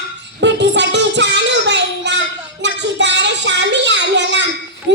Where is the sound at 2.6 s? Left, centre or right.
Right.